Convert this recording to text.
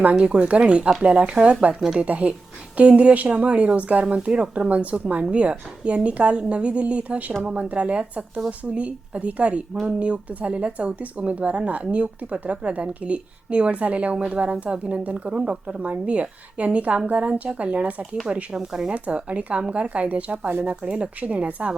हेमांगी कुलकर्णी आपल्याला ठळक बातम्या देत आहे. केंद्रीय श्रम आणि रोजगार मंत्री डॉ. मनसुख मांडवीय यांनी काल नवी दिल्ली इथं श्रम मंत्रालयात सक्तवसुली अधिकारी म्हणून नियुक्त झालेल्या 34 उमेदवारांना नियुक्तीपत्र प्रदान केली. निवड झालेल्या उमेदवारांचं अभिनंदन करून डॉ. मांडवीय यांनी कामगारांच्या कल्याणासाठी परिश्रम करण्याचं आणि कामगार कायद्याच्या पालनाकडे लक्ष देण्याचं आवाहन.